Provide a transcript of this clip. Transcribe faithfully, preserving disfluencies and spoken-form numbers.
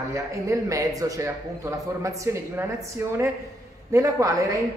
E nel mezzo c'è appunto la formazione di una nazione nella quale era